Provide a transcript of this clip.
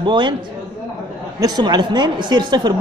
Point نقسمه على 2 يصير 0.